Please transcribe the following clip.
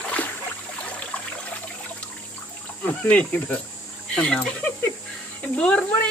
ᱩᱱᱤ ᱫᱚ᱾ ᱵᱩᱨᱵᱩᱲᱤ᱾